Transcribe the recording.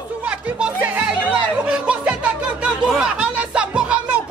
Aqui você é hilário, você tá cantando uma rala, essa porra não.